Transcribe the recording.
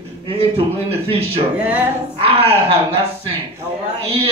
into in the future. Yes. I have not seen. All right. Ear.